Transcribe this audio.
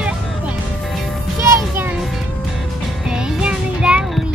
Cześć, Janek. Cześć, Janek.